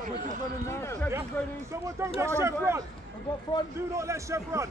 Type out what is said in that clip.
Running now, Chef is ready. Someone don't let Chef run. I've got front. Do not let Chef run.